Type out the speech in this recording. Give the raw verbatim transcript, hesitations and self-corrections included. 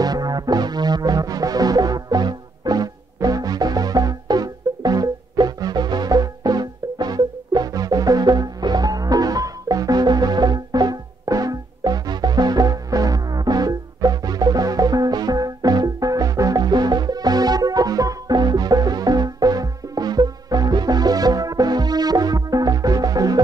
(no speech)